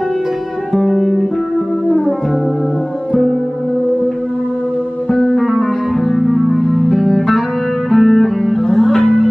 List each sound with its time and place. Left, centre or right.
0.7 s guitar: centre
5.1 s music: centre
5.4 s music: centre
9.0 s music: left